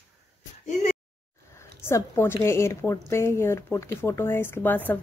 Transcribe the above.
सब पहुंच गए एयरपोर्ट पे। ये एयरपोर्ट की फोटो है। इसके बाद सब।